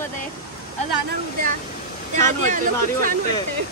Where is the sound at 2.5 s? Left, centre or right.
Right.